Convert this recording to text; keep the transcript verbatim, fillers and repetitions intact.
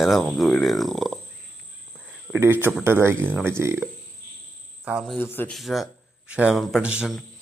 നമുക്ക് വീഡിയോ പോകാം. വീഡിയോ ഇഷ്ടപ്പെട്ട ലൈക്ക് നിങ്ങൾ ചെയ്യുക. സാമൂഹിക സുരക്ഷ ക്ഷേമ പെൻഷൻ.